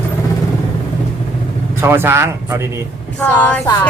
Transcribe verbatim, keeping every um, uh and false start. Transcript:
ชอช้าง เอาดี ชอสา